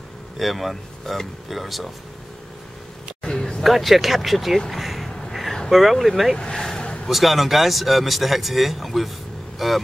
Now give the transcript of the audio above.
Yeah, man. Big up yourself. Gotcha, captured you. We're rolling, mate. What's going on, guys? Mr. Hector here. I'm with